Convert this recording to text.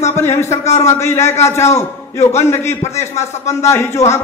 पनि हामी सरकारमा गइरहेका छौँ। यो गण्डकी प्रदेशमा सबभन्दा हिजो हाम्रो।